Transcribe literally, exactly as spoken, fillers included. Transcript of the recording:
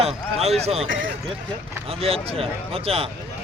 બાવીસો, હા, બે જ છે. પચાસ.